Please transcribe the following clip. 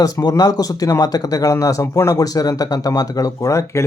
ಮೂರ್ನಾಲ್ಕು ಸುತ್ತಿನ ಮಾತುಕತೆಗಳನ್ನು ಸಂಪೂರ್ಣಗೊಳಿಸಿರತಕ್ಕಂಥ ಮಾತುಗಳು ಕೂಡ ಕೇಳಿ.